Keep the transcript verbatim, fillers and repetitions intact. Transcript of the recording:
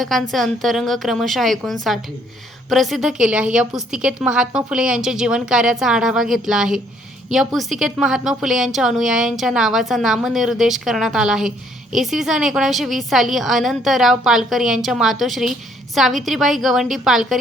लेखकांचे अंतरंग क्रमशः एकोणसाठ प्रसिद्ध केले आहे. या पुस्तिकेत महात्मा फुले यांच्या जीवनकार्याचा आढावा घेतला आहे. या पुस्तिकेत महात्मा फुले यांच्या अनुयायांच्या नावाचा नामनिर्देश करण्यात आला आहे. इसवी सन एकोणीसशे वीस साली अनंतराव पालकर यांच्या मातोश्री सावित्रीबाई गवंडी पालकर.